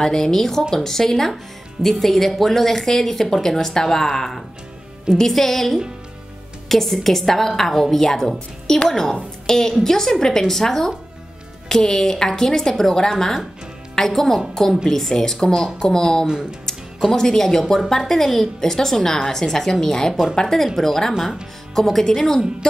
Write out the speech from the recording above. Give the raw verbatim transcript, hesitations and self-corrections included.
Madre de mi hijo, con Sheila, dice, y después lo dejé, dice, porque no estaba, dice él que, que estaba agobiado. Y bueno, eh, yo siempre he pensado que aquí en este programa hay como cómplices, como, como, ¿cómo os diría yo? Por parte del, esto es una sensación mía, ¿eh? Por parte del programa, como que tienen un